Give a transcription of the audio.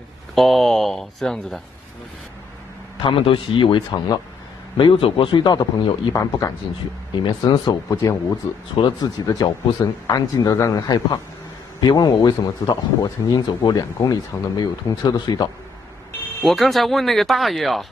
哦，这样子的，他们都习以为常了。没有走过隧道的朋友一般不敢进去，里面伸手不见五指，除了自己的脚步声，安静得让人害怕。别问我为什么知道，我曾经走过2公里长的没有通车的隧道。我刚才问那个大爷啊。